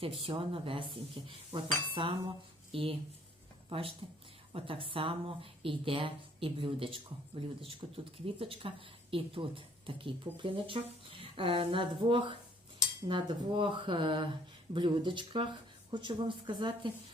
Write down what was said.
Все новесеньке. Отак само і, бачите, отак само йде і блюдечко. Блюдечко, тут квіточка і тут такий пупліночок. На двох блюдечках, хочу вам сказати,